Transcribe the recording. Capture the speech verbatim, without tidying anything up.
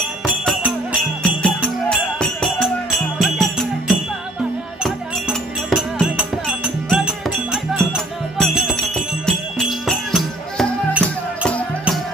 (no speech)